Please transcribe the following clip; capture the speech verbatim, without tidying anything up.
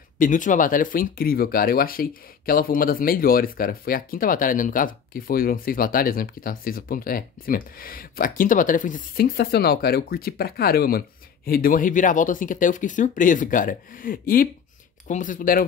Penúltima batalha foi incrível, cara. Eu achei que ela foi uma das melhores, cara. Foi a quinta batalha, né, no caso? Que foram seis batalhas, né? Porque tá seis pontos. É, isso mesmo. A quinta batalha foi sensacional, cara. Eu curti pra caramba, mano. Deu uma reviravolta assim que até eu fiquei surpreso, cara. E, como vocês puderam